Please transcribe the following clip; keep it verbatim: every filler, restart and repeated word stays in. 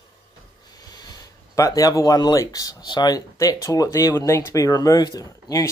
But the other one leaks. So that toilet there would need to be removed. New